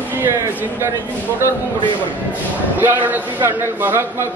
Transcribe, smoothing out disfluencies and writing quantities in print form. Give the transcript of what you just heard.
சிந்தனையும் தொடர்பும் உடையவர். உதாரணத்துக்கு அண்ணல் மகாத்மா.